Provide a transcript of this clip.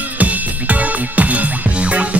(no speech)